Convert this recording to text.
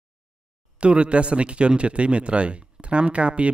ទូរទស្សនិកជនជាទីមេត្រី ថ្នាំការពារ។